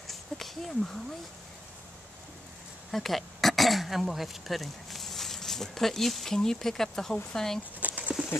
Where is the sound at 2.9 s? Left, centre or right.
Centre.